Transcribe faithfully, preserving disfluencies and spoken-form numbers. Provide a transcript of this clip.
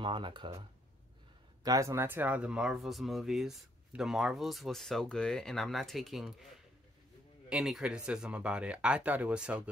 Monica. Guys, when I tell y'all the Marvels movies, the Marvels was so good, and I'm not taking any criticism about it. I thought it was so good.